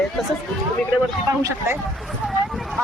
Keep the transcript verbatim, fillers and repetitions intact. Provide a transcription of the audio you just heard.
तसंच तुम्ही इकडे वरती पाहू शकताय.